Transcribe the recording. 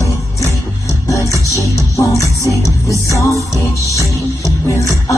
But she won't sing the song if she will.